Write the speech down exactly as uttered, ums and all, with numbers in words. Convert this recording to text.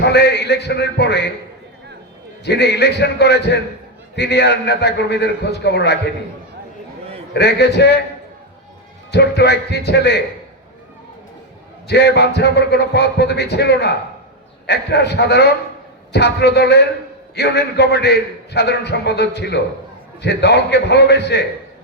সালের ইলেকশনের পরে যিনি ইলেকশন করেছেন তিনি আর নেতা কর্মীদের খোঁজ খবর রাখেনি, রেখেছে ছোট্ট একটি ছেলে, যে বাঞ্ছারামপুর কোনো পদ পদবি ছিল না, একটা সাধারণ ছাত্র দলের ইউনিয়ন কমিটির সাধারণ সম্পাদক ছিল। সে দলকে ভালোবেসে।